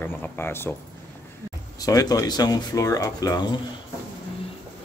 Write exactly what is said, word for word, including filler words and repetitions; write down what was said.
Makapasok. So ito, isang floor up lang.